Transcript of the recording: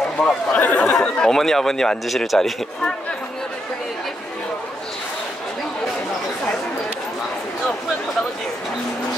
어머니 아버님 앉으실 자리.